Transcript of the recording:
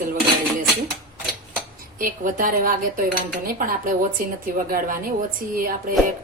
વગાડી લેશું. એક વધારે વાગે તોય વાંધો નહીં, પણ આપણે ઓછી નથી વગાડવાની. ઓછી આપણે.